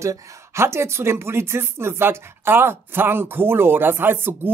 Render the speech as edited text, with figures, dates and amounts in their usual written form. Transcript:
Hat er zu dem Polizisten gesagt, ah, Fanculo, das heißt so gut.